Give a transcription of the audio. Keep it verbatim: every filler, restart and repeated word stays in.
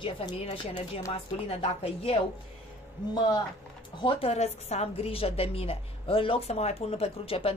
Feminină și energie masculină. Dacă eu mă hotărăsc să am grijă de mine, în loc să mă mai pun pe cruce pentru